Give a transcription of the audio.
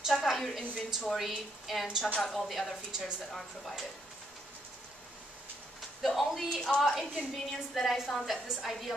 Check out your inventory and check out all the other features that are provided. The only inconvenience that I found that this idea